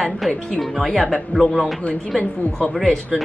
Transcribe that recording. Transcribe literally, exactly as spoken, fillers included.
เผยผิวเนาะอย่าแบบลงรองพื้นที่เป็น full coverage จน